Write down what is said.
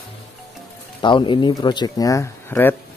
Tahun ini proyeknya red.